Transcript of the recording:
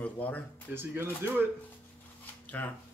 With water. Is he gonna do it? Can't.